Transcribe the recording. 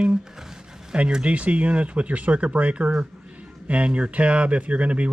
And your DC units with your circuit breaker and your tab if you're going to be